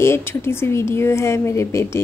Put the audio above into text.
ये छोटी सी वीडियो है मेरे बेटे।